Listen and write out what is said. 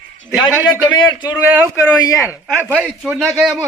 જાજુ યાર, તમે યાર ચોર શું કરો યાર? એ ભાઈ, ચોર ના કઈ. આમાં.